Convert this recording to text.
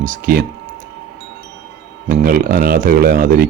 മിസ്കീൻ. നിങ്ങൾ അനാഥകളെ.